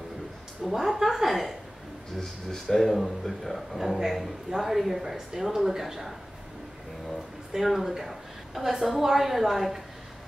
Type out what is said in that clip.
Why not? Just stay on the lookout. Okay, y'all heard it here first. Stay on the lookout, y'all. You know. Stay on the lookout. Okay, so who are your like